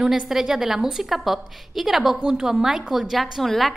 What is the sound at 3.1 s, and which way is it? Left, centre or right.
Speech, centre.